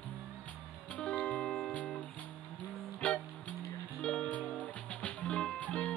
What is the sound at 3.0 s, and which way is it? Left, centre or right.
Music, left.